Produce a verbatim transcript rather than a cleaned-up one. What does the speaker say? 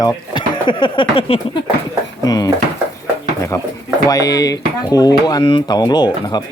ดอก อืม นะครับไว้ครูอันเตาองโลนะครับ